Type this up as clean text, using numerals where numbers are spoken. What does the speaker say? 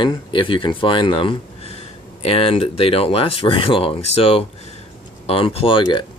If you can find them, and they don't last very long, so unplug it.